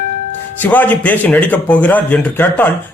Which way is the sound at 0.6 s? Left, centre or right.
Left.